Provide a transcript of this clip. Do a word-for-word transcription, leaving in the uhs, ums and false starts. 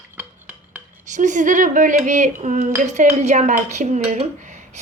Şimdi sizlere böyle bir gösterebileceğim belki, bilmiyorum.